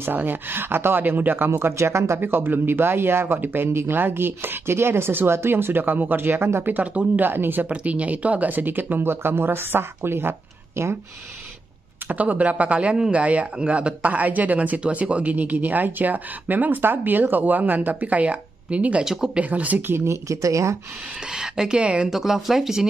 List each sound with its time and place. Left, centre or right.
0.0 s speech: right
2.1 s speech: right
7.6 s a man's voice: centre; by 10.9 s right
12.1 s a man's voice: right
19.4 s a man's voice: right
19.9 s speech: right
21.3 s speech: centre
22.1 s speech: centre